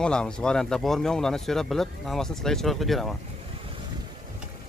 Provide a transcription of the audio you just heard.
Olamiz. Variantlar bormi yo'qmi, ularni so'rab bilib, hammasini sizlarga chiroyli qilib beraman.